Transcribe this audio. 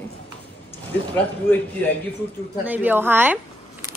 This price 280, I give you 230. नैबेयावहाय।